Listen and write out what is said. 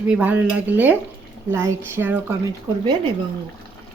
ভালো লাগলে like, share ও comment করবেন এবং।